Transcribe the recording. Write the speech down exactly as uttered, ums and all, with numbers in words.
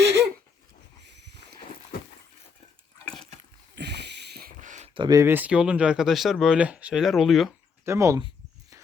Tabii ev eski olunca arkadaşlar böyle şeyler oluyor. Değil mi oğlum?